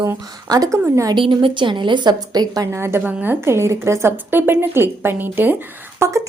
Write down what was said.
அதுக்கு முன்னாடி நம்ம சேனலை சப்ஸ்கிரைப் பண்ணாதவங்க கீழே இருக்கிற சப்ஸ்கிரைப் பண்ண கிளிக் பண்ணிவிட்டு பக்கத்தில்.